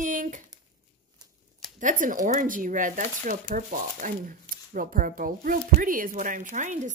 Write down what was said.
Pink. That's an orangey red. That's real purple. I'm real purple. Real pretty is what I'm trying to